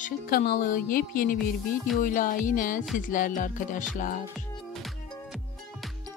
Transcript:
Işık kanalı yepyeni bir videoyla yine sizlerle arkadaşlar.